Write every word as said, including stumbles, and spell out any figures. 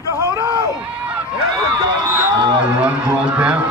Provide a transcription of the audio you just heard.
Hold on! All right, run brought down.